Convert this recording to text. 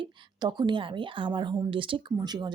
তখনই আমি আমার হোম ডিস্ট্রিক্ট মুন্সিগঞ্জ।